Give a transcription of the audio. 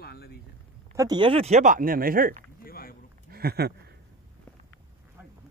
它底下是铁板的，没事儿。铁板也不中。